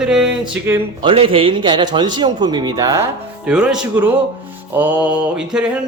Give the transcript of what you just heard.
들은 지금 원래 되어 있는 게 아니라 전시용품입니다. 이런 식으로 인테리어.